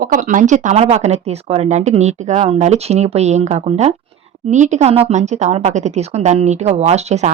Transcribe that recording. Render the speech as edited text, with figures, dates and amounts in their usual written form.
ఒక మంచి తమలపాకు అనేది తీసుకోవాలండి. అంటే నీట్గా ఉండాలి, చినిగిపోయి ఏం కాకుండా నీట్గా ఉన్న ఒక మంచి తమలపాకు అయితే తీసుకొని దాన్ని నీట్గా వాష్ చేసి.